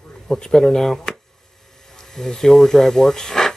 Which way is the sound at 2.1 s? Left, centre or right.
Centre.